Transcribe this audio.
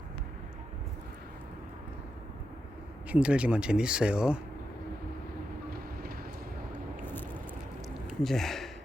힘들지만 재밌어요. 이제.